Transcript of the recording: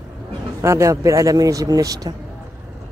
هذا ربي العالمين يجيب لنا الشتاء.